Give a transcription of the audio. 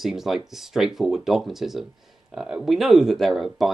Seems like straightforward dogmatism. We know that there are